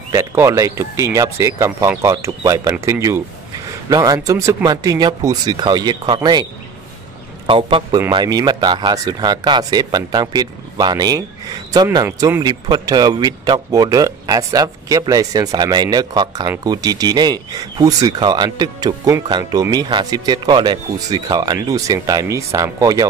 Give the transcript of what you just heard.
ပႅတ်ႇၵေႃႉ လႆႈထုၵ်ႇတီႉၺွပ်းသေ ၵမ်ႈၽွင်ႈၵေႃႈ ထုၵ်ႇပွႆႇပၼ်ၶိုၼ်းယူႇ။ လွင်ႈဢၼ်ၸုမ်းသိုၵ်းမၢၼ်ႈတီႉၺွပ်းၽူႈသိုဝ်ႇၶၢဝ်ႇယဵတ်ႈၶွၵ်ႈၼႆႉ ဢဝ်ပၵ်းပိူင်မၢႆမီႈ မတ်ႉတႃႇ 505 ၵ သေ ပၼ်တၢင်းၽိတ်းဝႃႈၼႆ။ ၸွမ်းၼင်ႇၸုမ်း Reporters Without Borders RSF ၵဵပ်းလႆႈသဵၼ်ႈသၢႆမၢႆ ၼႂ်းၶွၵ်ႈၶင်ၵူႈတီႈတီႈၼႆႉ ၽူႈသိုဝ်ႇၶၢဝ်ႇဢၼ်တိုၵ်ႉထုၵ်ႇၵုမ်းၶင်တူဝ်မီး 57 ၵေႃႉလႄႈ ၽူႈသိုဝ်ႇၶၢဝ်ႇဢၼ်လူႉသဵင်ႈတၢႆမီးသၢမ်ၵေႃႉယဝ်ႉ။